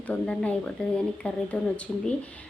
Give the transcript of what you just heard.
తొందరనే అయిపోతుంది కానీ కర్రీతో వచ్చింది.